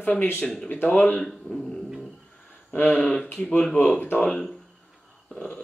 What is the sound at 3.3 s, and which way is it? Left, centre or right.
Speech, left.